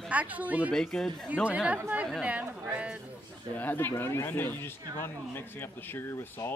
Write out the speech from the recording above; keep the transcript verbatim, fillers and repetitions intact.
Actually, Well, the baked goods. No, I have. You did have my I have. banana bread. Yeah, I had the brownies too. Miranda, you just keep on mixing up the sugar with salt.